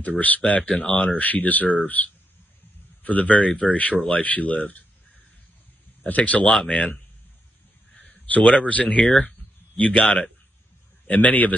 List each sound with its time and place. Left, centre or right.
0.0 s speech: left
1.1 s speech: left
6.0 s speech: left
6.5 s speech: centre
8.3 s speech: left
11.1 s speech: left